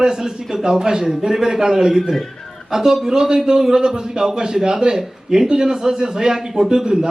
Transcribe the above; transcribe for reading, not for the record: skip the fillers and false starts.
ಸಲ್ಲಿಸಲಿಕ್ಕೆ ಅದಕ್ಕೆ ಅವಕಾಶ ಇದೆ, ಬೇರೆ ಬೇರೆ ಕಾರಣಗಳಿಗಿದ್ರೆ, ಅಥವಾ ವಿರೋಧ ಇದ್ದವರು ವಿರೋಧ ಪಡಿಸಲಿಕ್ಕೆ ಅವಕಾಶ ಇದೆ. ಆದರೆ 8 ಜನ ಸದಸ್ಯರು ಸಹಿ ಹಾಕಿ ಕೊಟ್ಟಿದ್ರಿಂದ.